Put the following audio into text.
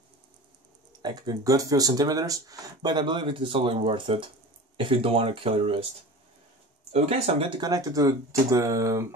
Like a good few centimeters, but I believe it is totally worth it if you don't want to kill your wrist. Okay, so I'm going to connect it to the